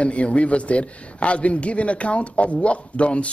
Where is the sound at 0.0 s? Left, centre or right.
Left.